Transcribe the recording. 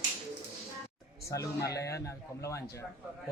సలుగు మల్లయ్య, నాది కొమలవంచ.